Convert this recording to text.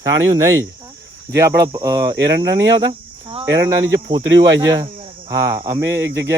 સાણિયું નહીં, જે આપણા એરંડા નહીં આવતા, એરંડાની જે ફોતરી હોય છે. હા, અમે એક જગ્યાએ.